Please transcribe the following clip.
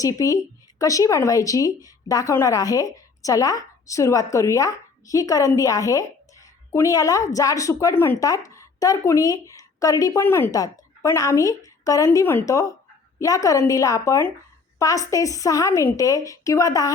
Recipe कशी बनवायची दाखवणार आहे. चला सुरुवात करूया. ही करंदी आहे. कुणी याला जाड सुकट म्हणतात तर कुणी करडी पण म्हणतात, पण आम्ही करंदी म्हणतो. या करंदीला आपण 5 ते 6 मिनटे किंवा 10.